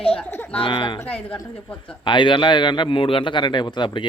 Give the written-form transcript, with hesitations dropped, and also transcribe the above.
4 గంటలకు 5 గంటలకు చెప్పొచ్చా. 5 గంటల 5 గంటల 3 గంటల కరెంట్ అయిపోతుంది అప్పటికి.